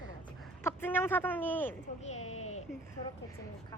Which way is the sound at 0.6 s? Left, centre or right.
Centre.